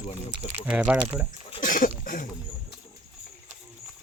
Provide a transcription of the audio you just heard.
వాడు.